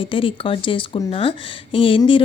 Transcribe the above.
అయితే రికార్డ్ చేసుకున్నా. ఏంది.